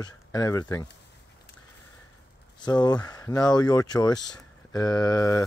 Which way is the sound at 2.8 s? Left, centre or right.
Centre.